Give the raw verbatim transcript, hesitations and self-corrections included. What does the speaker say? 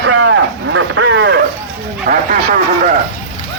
मजबूत, अतिशय सुंदर.